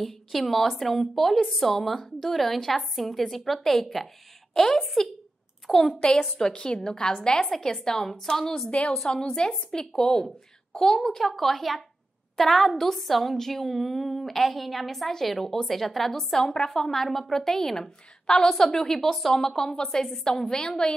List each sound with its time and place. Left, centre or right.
0.0 s a woman's voice: centre
6.3 s a woman's voice: left
7.4 s a woman's voice: centre
8.6 s a woman's voice: left
8.9 s a woman's voice: centre